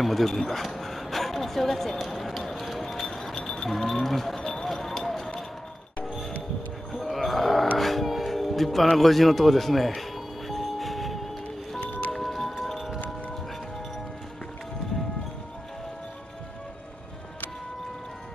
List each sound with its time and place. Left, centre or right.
0.0 s a sound: centre
2.0 s music: centre
3.8 s speech: centre
4.4 s run: centre
4.6 s a sound: centre
6.9 s music: centre